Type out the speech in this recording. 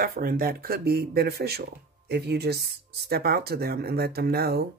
Suffering that could be beneficial if you just step out to them and let them know.